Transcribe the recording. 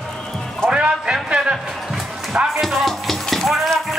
これは前提です。だけどこれだけ。